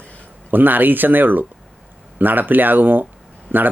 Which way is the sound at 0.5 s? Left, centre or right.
Right.